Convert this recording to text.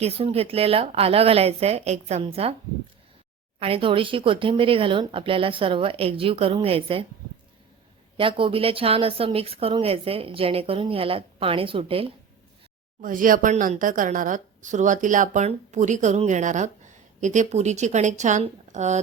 किसून घेतलेलं आलं घालायचं आहे 1 चमचा आणि थोडीशी कोथिंबीर घालून आपल्याला सर्व एकजीव करून घ्यायचं आहे. या कोबीला छान असं मिक्स करून घ्यायचं आहे, जेणेकरून ह्याला पाणी सुटेल. भजी आपण नंतर करणार आहोत. सुरुवातीला आपण पुरी करून घेणार आहोत. इथे पुरीची कणिक छान.